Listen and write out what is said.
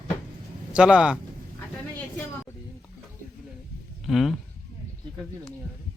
चला. हम्म.